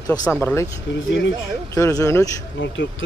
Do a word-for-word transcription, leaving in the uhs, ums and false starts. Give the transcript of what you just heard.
To'qson birlik to'rt yuz o'n uch to'rt yuz o'n uch nol to'qqiz.